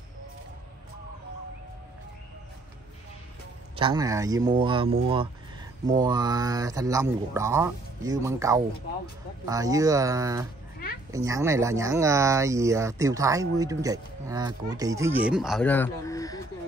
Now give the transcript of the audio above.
Sáng này Duy mua thanh long ruột đỏ với măng cầu, với nhãn này là nhãn gì tiêu thái quý chú chị, của chị Thúy Diễm ở.